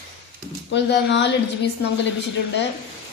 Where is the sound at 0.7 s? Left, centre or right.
Left.